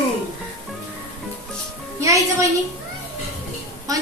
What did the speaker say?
यहाँ आइज बहिनी।